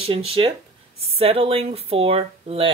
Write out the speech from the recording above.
Relationship, settling for less.